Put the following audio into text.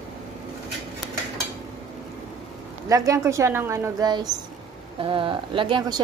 Lagyan ko siya ng ano guys. Lagyan ko siya.